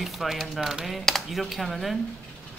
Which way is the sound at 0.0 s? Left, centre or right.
Centre.